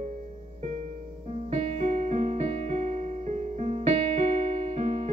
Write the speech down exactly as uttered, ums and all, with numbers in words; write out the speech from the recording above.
(no speech)